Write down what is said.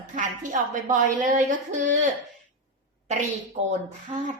คัญที่ออกบ่อยๆเลยก็คือ ตรีโกณธาตุ